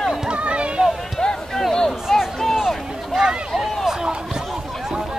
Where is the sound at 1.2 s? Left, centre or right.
Centre.